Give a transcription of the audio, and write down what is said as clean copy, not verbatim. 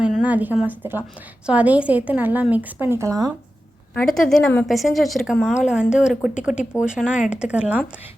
வேணும்னா அதிகமாக சேர்த்துக்கலாம். ஸோ அதையும் சேர்த்து நல்லா மிக்ஸ் பண்ணிக்கலாம். அடுத்தது நம்ம பிசைஞ்சு வச்சுருக்க மாவில் வந்து ஒரு குட்டி குட்டி போர்ஷனாக எடுத்துக்கலாம்.